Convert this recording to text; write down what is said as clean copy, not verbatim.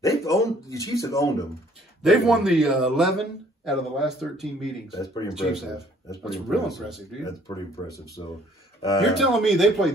The Chiefs have owned them. They've won the 11 out of the last 13 meetings. That's pretty impressive. Chiefs have. That's pretty real impressive, dude. That's pretty impressive. So you're telling me they played